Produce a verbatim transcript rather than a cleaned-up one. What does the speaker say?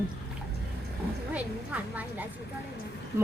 ฉันเห็นผ่านมาเห็นอาชีก็เลยนะ